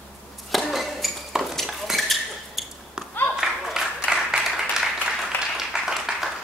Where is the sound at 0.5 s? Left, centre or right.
Centre.